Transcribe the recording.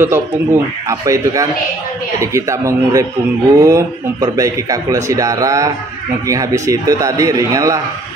Atau punggung, apa itu kan? Jadi kita mengurai punggung, memperbaiki kalkulasi darah, mungkin habis itu tadi ringanlah.